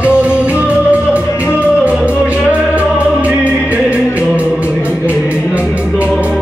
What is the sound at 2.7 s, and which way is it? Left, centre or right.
Music, centre.